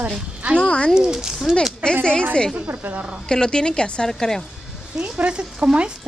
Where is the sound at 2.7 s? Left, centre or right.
Right.